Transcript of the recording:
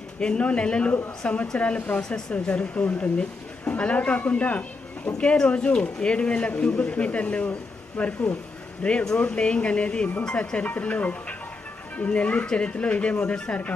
ఎన్నో నెలలు, సంవత్సరాల ప్రాసెస్ జరుగుతూ ఉంటుంది. అలా కాకుండా ఒకే రోజు 7,000 క్యూబిక్ మీటర్లు వరకు రోడ్ లేయింగ్ అనేది బహుశా చరిత్రలో, ఈ నెల్లూరు చరిత్రలో ఇదే మొదటిసారి.